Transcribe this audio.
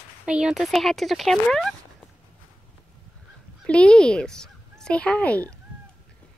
Oh, you want to say hi to the camera? Please, say hi.